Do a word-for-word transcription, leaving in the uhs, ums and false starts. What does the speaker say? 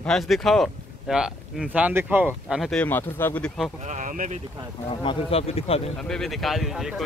भैंस दिखाओ या इंसान दिखाओ या नहीं तो ये माथुर साहब को दिखाओ। हाँ, हमें भी दिखा। हाँ, माथुर साहब को दिखा दें। हमें भी दिखा दीजिए।